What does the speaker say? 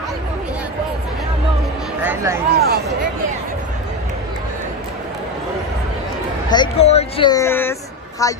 Hey, ladies. Hey, gorgeous. How